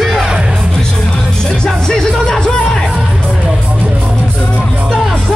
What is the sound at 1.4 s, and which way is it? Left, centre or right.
Music, centre.